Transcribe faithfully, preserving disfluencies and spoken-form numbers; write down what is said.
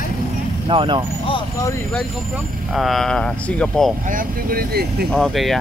No, no. Oh, sorry. Where you come from? Uh, Singapore. I am security. Okay, yeah.